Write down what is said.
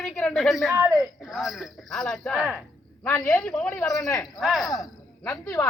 ரெண்டு கண்ணு. நாலாச்சா? நான் ஏறி பவனி வர்றேன்னு நந்தி.